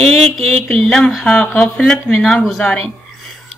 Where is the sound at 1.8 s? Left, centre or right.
Centre.